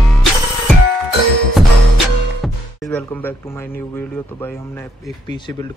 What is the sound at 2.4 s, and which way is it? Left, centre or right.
Music, centre.